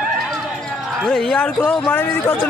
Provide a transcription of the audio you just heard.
ఈ ఆడుకో మన మీదకి వస్తున్నాడు.